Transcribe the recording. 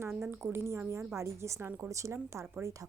স্নান দান করিনি আমি, আর বাড়ি গিয়ে স্নান করেছিলাম, তারপরেই ঠাকুর।